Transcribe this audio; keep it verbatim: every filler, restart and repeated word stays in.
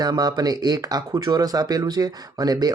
આમાં આપણને એક આખું ચોરસ આપેલું છે અને બે.